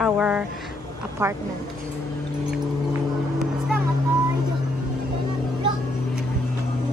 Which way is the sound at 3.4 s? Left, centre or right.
Centre.